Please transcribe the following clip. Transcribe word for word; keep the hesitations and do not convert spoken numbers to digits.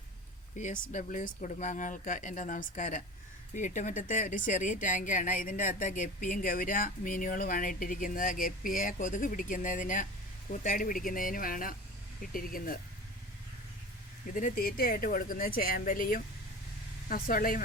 P S W S കുടുംബാംഗങ്ങൾക്ക് എന്റെ നമസ്കാരം. വീട്ടുമുറ്റത്തെ ഒരു ചെറിയ ടാങ്കാണ്. ഇതിന്റെ അകത്ത് ഗപ്പിയും ഗൗര മീനുകളുമാണ് ഇട്ടിരിക്കുന്നത്. ഗപ്പിയെ കൊതുക് പിടിക്കുന്നതിന്, കൂത്താടി പിടിക്കുന്നതിനുമാണ് ഇട്ടിരിക്കുന്നത്. ഇതിന് തീറ്റയായിട്ട് കൊടുക്കുന്നത് ചേമ്പലിയും അസോളയും.